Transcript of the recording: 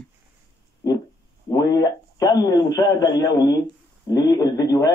وكم المشاهدة اليومي للفيديوهات.